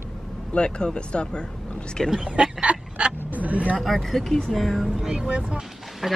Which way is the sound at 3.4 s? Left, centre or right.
Right.